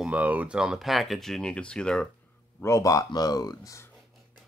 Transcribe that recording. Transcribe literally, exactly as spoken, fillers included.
Modes, and on the packaging you can see their robot modes.